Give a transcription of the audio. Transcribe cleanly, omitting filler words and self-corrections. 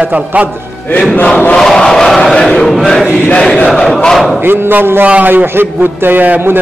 القدر. إن الله وهب لأمتي ليلة القدر. إن الله يحب التيامن.